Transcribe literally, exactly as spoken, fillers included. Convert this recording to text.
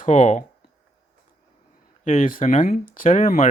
여기서는 젊을.